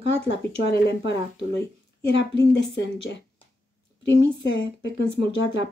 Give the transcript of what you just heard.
La picioarele împăratului. Era plin de sânge. Primise, pe când smulgea.